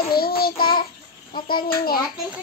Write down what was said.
Ini kita akan ini.